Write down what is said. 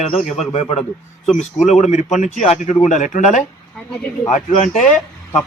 ఎవరికి భయపడద్దు. సో మీ స్కూల్లో కూడా మీరు ఇప్పటి నుంచి యాటిట్యూడ్ ఉండాలి. ఎట్లుండాలి? యాటిట్యూడ్ అంటే.